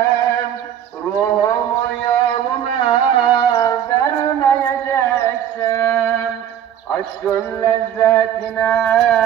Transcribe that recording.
Ruhumu yoluna vermeyeceksem, aşkın lezzetine.